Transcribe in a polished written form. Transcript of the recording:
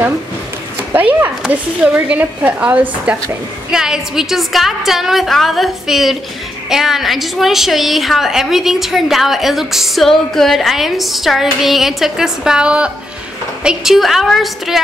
But yeah, this is what we're gonna put all this stuff in. Guys, we just got done with all the food, and I just want to show you how everything turned out. It looks so good. I am starving. It took us about like 2 hours, 3